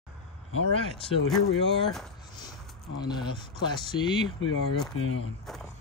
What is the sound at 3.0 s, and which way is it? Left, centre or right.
Speech, centre.